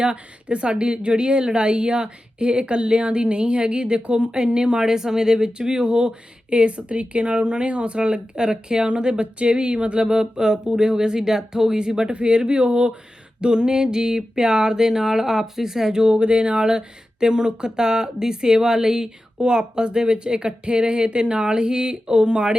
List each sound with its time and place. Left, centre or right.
0.0 s speech: right
13.4 s a sound: right
19.4 s speech: centre